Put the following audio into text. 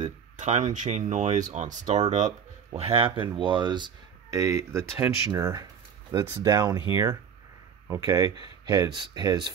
The timing chain noise on startup, what happened was the tensioner that's down here, okay, has